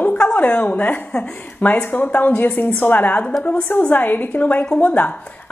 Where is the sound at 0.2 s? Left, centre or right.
Left.